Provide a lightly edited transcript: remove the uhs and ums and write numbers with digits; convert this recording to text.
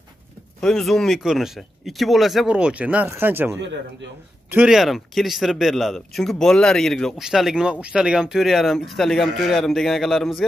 Qo'yimiz umumiy ko'rinishi. Ikki bolasi ham urg'ochi. Narxi qancha buni? 4,5 deyapmiz. 4,5 kelishtirib beriladi. Chunki bolalari yirikroq. Uchtalik nima, uchtalik ham 4,5, ikkitalik ham 4,5 degan akalarimizga.